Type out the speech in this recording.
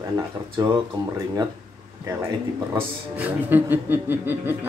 Enak kerja kemeringet, keleke diperes ya.